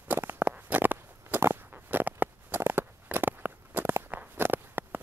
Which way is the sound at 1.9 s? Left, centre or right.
Right.